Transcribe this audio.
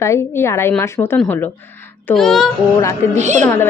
প্রায় এই 2.5 মাস মতন হলো। তো ও রাতের দিক করে আমাদের।